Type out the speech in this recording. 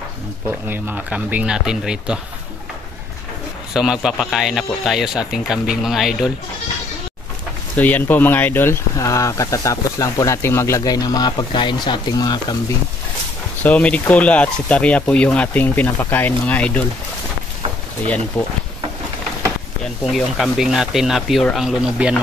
Yan po yung mga kambing natin rito. So magpapakain na po tayo sa ating kambing mga idol. So yan po mga idol, katatapos lang po nating maglagay ng mga pagkain sa ating mga kambing. So Medicola at Setaria po yung ating pinapakain mga idol. So yan po. Yan po yung kambing natin na pure ang Lunubian.